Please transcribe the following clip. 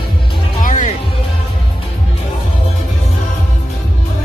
Ari.